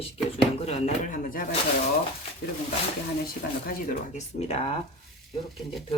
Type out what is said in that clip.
시켜주는 그런 날을 한번 잡아서요. 여러분과 함께 하는 시간을 가지도록 하겠습니다. 요렇게 이제 더.